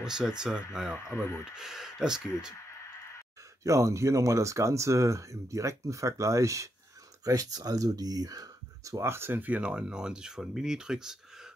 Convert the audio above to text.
Aussetzer. Naja, aber gut, das geht. Ja, und hier nochmal das Ganze im direkten Vergleich. Rechts also die 218 499 von Minitrix.